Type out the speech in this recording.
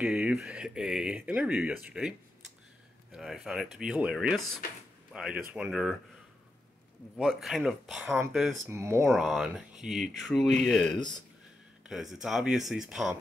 Gave a interview yesterday, and I found it to be hilarious. I just wonder what kind of pompous moron he truly is, because it's obvious he's pompous.